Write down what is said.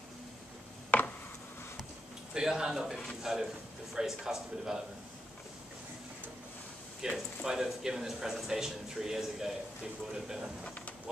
Put your hand up if you've heard of the phrase customer development. Good. If I'd have given this presentation 3 years ago, people would have been,